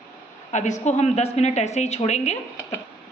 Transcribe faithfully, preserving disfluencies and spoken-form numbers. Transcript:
अब इसको हम दस मिनट ऐसे ही छोड़ेंगे।